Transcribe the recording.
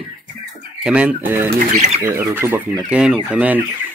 كمان نسبة الرطوبة في المكان، وكمان.